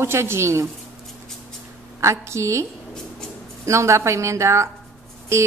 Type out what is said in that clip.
Volteadinho. Aqui, não dá pra emendar.